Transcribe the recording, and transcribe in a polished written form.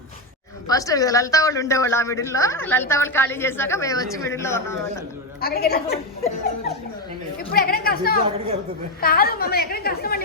First లలిత వాళ్ళు ఉండేవాళ్ళు ఆ మిడిల్లో. లలిత వాళ్ళు ఖాళీ చేశాక మేము వచ్చి మిడిల్లో ఉన్నాం అన్నమాట. అక్కడికి ఇప్పుడు ఎక్కడ కష్టం కాదు, మమ్మల్ని ఎక్కడ కష్టం అండి.